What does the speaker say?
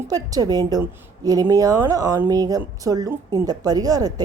பின்பற்ற வேண்டும். எளிமையான ஆன்மீகம் சொல்லும் இந்த பரிகாரத்தை.